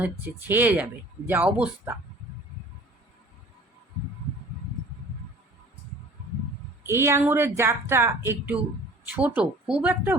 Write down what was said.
হচ্ছে ছেয়ে যাবে, যা অবস্থা। এই আঙুরের জাতটা একটু ছোট, খুব একটা।